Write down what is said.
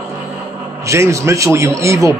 James Mitchell, you evil